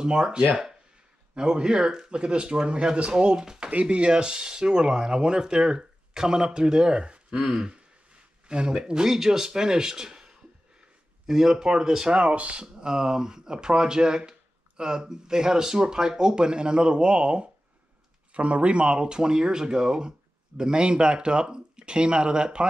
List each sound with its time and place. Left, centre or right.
0.0 s speech: right
8.5 s speech: right
12.1 s speech: right
12.8 s speech: centre